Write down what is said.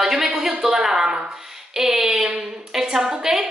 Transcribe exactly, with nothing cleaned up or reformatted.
Yo me he cogido toda la gama. Eh, el champú que es